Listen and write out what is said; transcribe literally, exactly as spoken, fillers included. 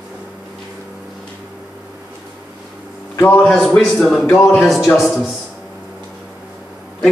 God has wisdom and God has justice.